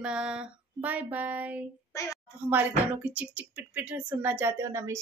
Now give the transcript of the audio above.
ना, bye bye. आप हमारी दोनों की चिक चिक पिट पिट सुनना चाहते हो ना।